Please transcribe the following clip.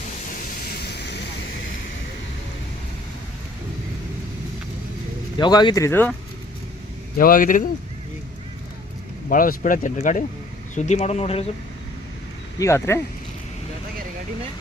ಯಾವಾಗ ಆಗಿತ್ರಿ ಇದು? ಯಾವಾಗ ಆಗಿತ್ರಿ ಇದು? ಭಾಳ ಸ್ಪೀಡ್ ಐತೇನ್ರಿ ಗಾಡಿ? ಸುದ್ದಿ ಮಾಡೋ ನೋಡ್ರಿ ಸ್ವಲ್ಪ. ಈಗ ಆತ್ರಿ.